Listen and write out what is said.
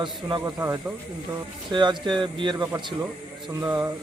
শোনা কথা হয়তো, কিন্তু সে আজকে বিয়ের ব্যাপার ছিল সন্ধ্যা।